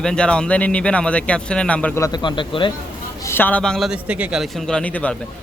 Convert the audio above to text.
যারা অনলাইনে নেবেন আমাদের ক্যাপশনের নাম্বারগুলোতে কন্ট্যাক্ট করে সারা বাংলাদেশ থেকে কালেকশনগুলো নিতে পারবেন।